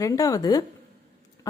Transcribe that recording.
ரெண்டாவது,